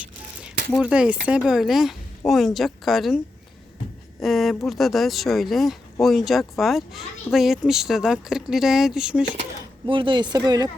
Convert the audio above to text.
Burada ise böyle oyuncak karın. Burada da şöyle oyuncak var. Bu da 70 liradan 40 liraya düşmüş. Burada ise böyle.